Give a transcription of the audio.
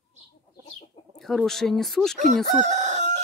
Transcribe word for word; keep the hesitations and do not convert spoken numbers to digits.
Хорошие несушки несут.